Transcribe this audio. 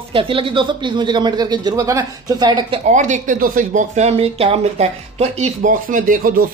कैसी लगी दोस्तों प्लीज मुझे कमेंट करके जरूर बताना। तो साइड रखते हैं और देखते हैं दोस्तों इस बॉक्स में हमें क्या मिलता है। तो इस बॉक्स में देखो दोस्तों।